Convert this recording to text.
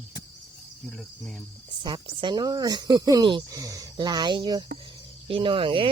อยู่เลิกแม่น สับซะเนาะ นี่ หลายอยู่ พี่น้องเอ้ย